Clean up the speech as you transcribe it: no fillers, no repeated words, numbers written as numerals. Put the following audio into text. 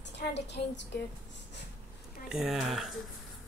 Candy cane's good. Yeah.